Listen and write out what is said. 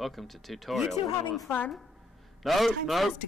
Welcome to tutorial You two having 101. fun? No, no.